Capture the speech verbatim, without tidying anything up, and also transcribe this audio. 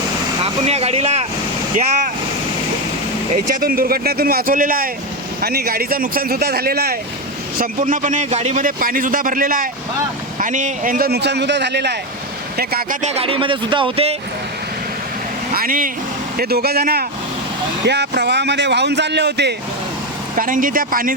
आपण या गाडीला या याच्यातून दुर्घटनेतून वाचवलेलं आहे आणि गाडीचं नुकसानसुद्धा झालेलं आहे. संपूर्णपणे गाडीमध्ये पाणीसुद्धा भरलेलं आहे आणि यांचं नुकसानसुद्धा झालेलं आहे. हे काका त्या गाडीमध्ये सुद्धा होते आणि हे दोघं जण या प्रवाहामध्ये वाहून चालले होते, कारण की त्या पाणी.